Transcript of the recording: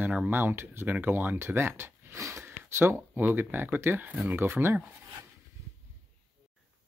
Then our mount is going to go on to that. So we'll get back with you and go from there.